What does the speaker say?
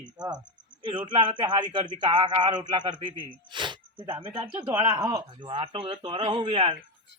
હા. એ રોટલા નથી હારી કરતી, કાળા કાળા રોટલા કરતી હતી. તે તમે તાર ચો ધોળા હો? હજુ આ તો બધો તોરો હું યાર.